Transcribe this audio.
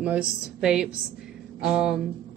Most vapes.